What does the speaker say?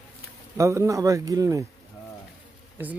Labada dhinac baa ka gelinaya.